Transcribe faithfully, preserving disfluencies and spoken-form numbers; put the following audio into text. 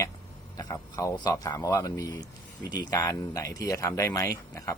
นะครับเขาสอบถามมาว่ามันมีวิธีการไหนที่จะทำได้ไหมนะครับ